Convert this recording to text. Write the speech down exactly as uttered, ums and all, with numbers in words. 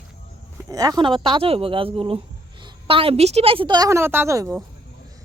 এখন আবার তাজা হইব গাছগুলো, বৃষ্টি পাইছে তো এখন আবার তাজা হইব।